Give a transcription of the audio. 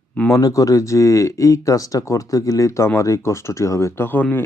মনে করে যে এই কাজটা করতে গেলেই তো আমার এই কষ্টটি হবে, তখনই।